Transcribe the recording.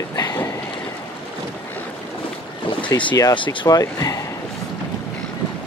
Little TCR 6-weight.